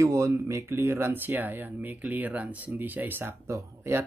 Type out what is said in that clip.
May clearance siya. Ayan, may clearance, hindi siya eksakto. Kaya